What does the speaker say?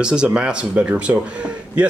This is a massive bedroom. So yes,